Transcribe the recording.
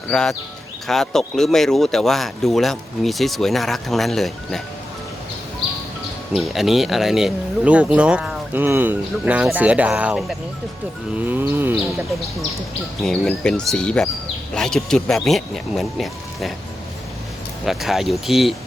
ราคาตกหรือไม่รู้แต่ว่าดูแล้วมีสวยๆน่ารักทั้งนั้นเลยนะ นี่อันนี้อะไรนี่ลูกนก นางเสือดาว เป็นแบบนี้จุด อืม ๆจะเป็นสีจุด นี่มันเป็นสีแบบลายจุดๆแบบนี้เนี่ยเหมือนเนี่ยนะ ราคาอยู่ที่